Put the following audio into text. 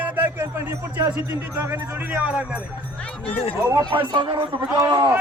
बायको आहे, पण पुढच्या वर्षी दिंडी दोघांनी जोडीने यावं लागणार आहे. अहो, पैसा करा तुम्ही.